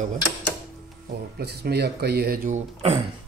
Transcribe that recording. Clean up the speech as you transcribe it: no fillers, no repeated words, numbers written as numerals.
हुआ है। और प्लस इसमें ये आपका ये है जो।